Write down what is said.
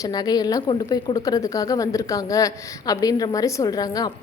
நகையெல்லாம் கொண்டு போய் கொடுக்கறதுக்காக வந்திருக்காங்க அப்படின்ற மாதிரி சொல்கிறாங்க.